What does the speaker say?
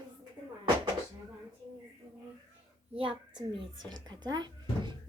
Temizledim arkadaşlar. Ben temizliğimi yaptım yeteri kadar.